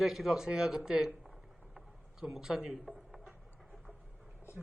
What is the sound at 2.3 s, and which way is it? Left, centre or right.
Speech, centre.